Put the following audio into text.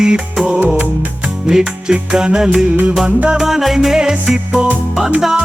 போம். நெற்றி கனலில் வந்தவனை நேசிப்போம். வந்தா.